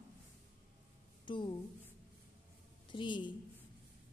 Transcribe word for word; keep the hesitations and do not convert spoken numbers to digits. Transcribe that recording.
Two, three.